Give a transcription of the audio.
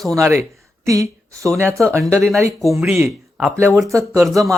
होणार आहे. ती सोन्याचं अंड देणारी कोंबडी आहे. आपल्यावरचं कर्ज.